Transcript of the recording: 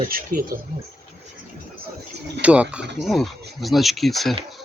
Очки там, ну. Так, ну, значки це.